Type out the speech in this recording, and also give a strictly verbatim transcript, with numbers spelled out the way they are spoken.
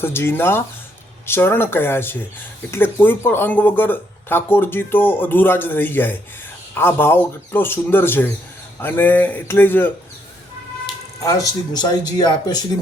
જીના ચરણ કયા છે. એટલે કોઈ પણ અંગ વગર ઠાકોરજી તો અધૂરા જ રહી જાય. આ ભાવ કેટલો સુંદર છે અને એટલે જ આ શ્રી ગુસાઈજી આપે શ્રી.